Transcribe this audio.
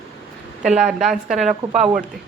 त्याला डान्स करायला खूप आवडते.